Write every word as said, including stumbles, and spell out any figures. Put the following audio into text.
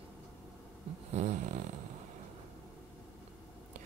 うん。